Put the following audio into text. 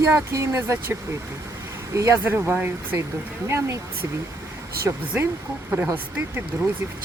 Як її не зачепити? І я зриваю цей духмяний цвіт, щоб взимку пригостити друзів.